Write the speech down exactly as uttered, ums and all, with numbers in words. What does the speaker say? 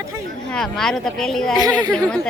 હા, મારું તો પહેલી વાર એટલે હું તો.